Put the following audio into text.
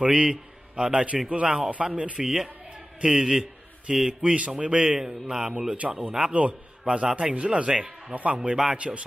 Free, đài truyền hình quốc gia họ phát miễn phí ấy, thì gì? Thì Q60B là một lựa chọn ổn áp rồi và giá thành rất là rẻ, nó khoảng 13 triệu.